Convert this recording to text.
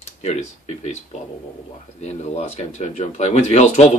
Here it is. VP's blah, blah, blah, blah, blah. At the end of the last game turn, German player wins if he holds 12 or